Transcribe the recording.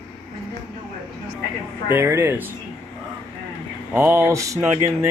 There it is. All snug in there.